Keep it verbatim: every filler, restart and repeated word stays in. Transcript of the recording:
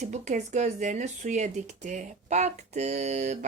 Bu kez gözlerini suya dikti. Baktı,